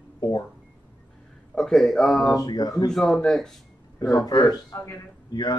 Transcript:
4. Okay, What else you got? who's on next? Who's on first? I'll get it. You got